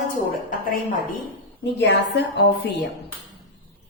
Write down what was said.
ചൂട് അത്രയും മതി. ഇനി ഗ്യാസ് ഓഫ് ചെയ്യാം.